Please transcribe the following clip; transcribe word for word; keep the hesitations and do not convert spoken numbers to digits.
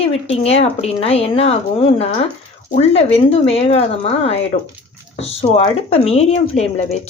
விட்டீங்க அப்படின்னா என்ன ஆகும்னா உள்ளே வெந்தும் வேகாதமாக ஆகிடும். ஸோ அடுப்பை மீடியம் ஃப்ளேமில் வச்சு.